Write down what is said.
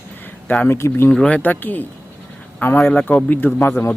তা আমি কি ভিন গ্রহে থাকি? আমার এলাকাও বিদ্যুৎ মাঝে মধ্যে।